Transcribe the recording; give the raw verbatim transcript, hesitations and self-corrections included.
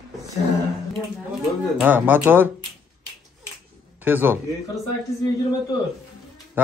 Ha, motor. Tez ol. Qirq sakkiz yigirma to'rt.